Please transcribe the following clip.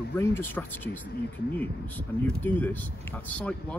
A range of strategies that you can use, and you do this at site 1.